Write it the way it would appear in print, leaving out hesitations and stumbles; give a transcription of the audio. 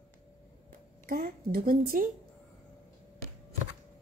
볼까? 누군지?